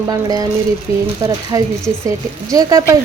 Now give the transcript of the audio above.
बांगड्या, मिरीपिन, परत हळदीचे सेट, जे काय पाहिजे.